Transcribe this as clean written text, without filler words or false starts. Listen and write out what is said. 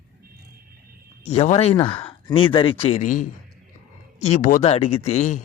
ఎవరైనా నీ దరి చేరి ఈ బోధ అడిగితే.